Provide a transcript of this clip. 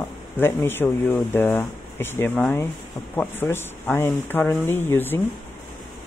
Let me show you the HDMI port first. I am currently using